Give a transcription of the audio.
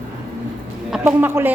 Apong makulit.